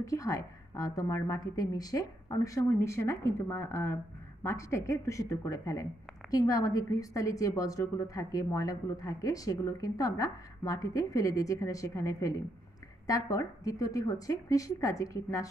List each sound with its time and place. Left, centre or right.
0.0 s a woman's voice: left
2.3 s a woman's voice: left